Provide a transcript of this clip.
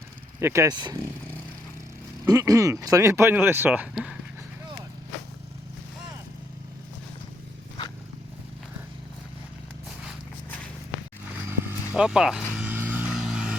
Якесь. Самі поняли, що. Опа!